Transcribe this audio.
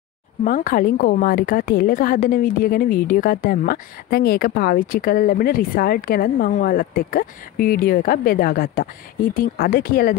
මං කලින් කෝමාරිකා තෙල් එක හදන විදිය ගැන වීඩියෝ එකක් දැම්මා. දැන් ඒක පාවිච්චි කරලා ලැබෙන රිසල්ට් ගැනත් මං ඔයාලත් එක්ක වීඩියෝ එකක් බෙදාගත්තා. ඉතින් අද කියලා